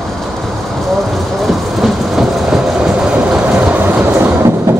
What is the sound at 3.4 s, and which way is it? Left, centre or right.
Train, right.